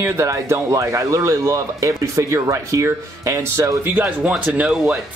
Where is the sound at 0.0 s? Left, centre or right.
Right.